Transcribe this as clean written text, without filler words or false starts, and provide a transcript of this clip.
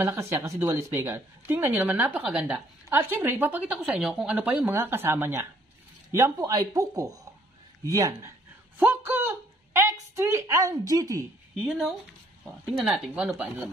Malakas siya kasi dual speaker. Tingnan nyo naman, napakaganda. At syempre, ipapakita ko sa inyo kung ano pa yung mga kasama niya. Yan po ay Poco. Yan. Poco X3 and GT. You know? O, tingnan natin kung ano pa ang laman.